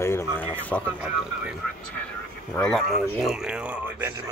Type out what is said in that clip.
Heater, man. I fucking love that thing. We're a lot more warm now, aren't we, Benjamin?